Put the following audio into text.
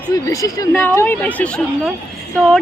তুই বেশি সুন্দর। না, ওই বেশি সুন্দর। তো।